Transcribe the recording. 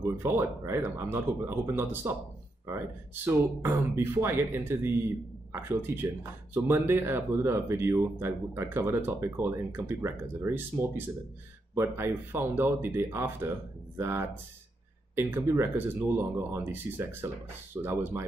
Going forward, right? I'm not hoping, I'm hoping not to stop. All right. So before I get into the actual teaching, so Monday I uploaded a video that covered a topic called incomplete records, a very small piece of it. But I found out the day after that incomplete records is no longer on the CSEC syllabus. So that was my